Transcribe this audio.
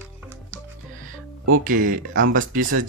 O que ambas piezas.